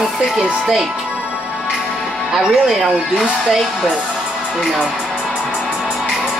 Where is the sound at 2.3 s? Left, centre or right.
Centre.